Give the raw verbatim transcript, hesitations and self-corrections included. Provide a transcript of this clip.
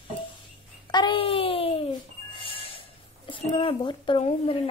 अरे इसमें मैं बहुत प्रो हूँ, मेरे।